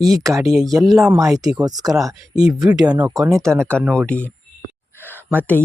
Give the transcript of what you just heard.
ಈ ಗಾಡಿಯ ಎಲ್ಲ ಮಾಹಿತಿಗೋಸ್ಕರ ಈ ವಿಡಿಯೋನ ಕೊನೆ ತನಕ ನೋಡಿ. ಮತ್ತು.